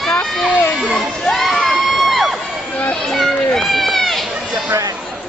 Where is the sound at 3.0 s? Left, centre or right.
Centre.